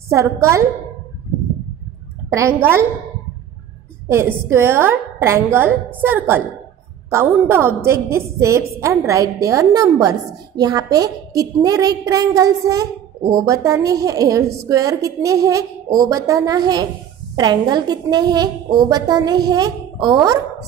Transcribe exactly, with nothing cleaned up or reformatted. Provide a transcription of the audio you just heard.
Circle, triangle, square, triangle, circle. Count the object this shapes and write their numbers. यहाँ पे कितने rectangles हैं वो बताने हैं, स्क्वायर कितने हैं वो बताना है, ट्रायंगल कितने हैं वो बताने हैं और।